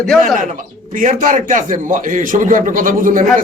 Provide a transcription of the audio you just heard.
দেওয়া যাবে। না, না, পেয়ার তো আরেকটা আছে। শফিক ভাই, আপনার কথা বুঝুন না। আমি।